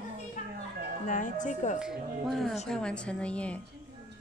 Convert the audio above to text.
来这个，哇，快完成了耶！